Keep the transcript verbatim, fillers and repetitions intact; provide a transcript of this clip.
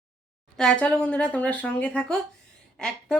তা চলো বন্ধুরা, তোমরা সঙ্গে থাকো একদম।